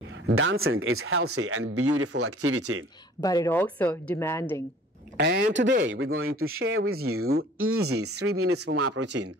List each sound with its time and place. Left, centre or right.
0.3 s speech: right
3.2 s a woman's voice: centre
5.1 s speech: right
5.9 s speech: right